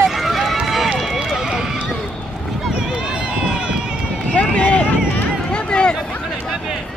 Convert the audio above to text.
Happy，Happy。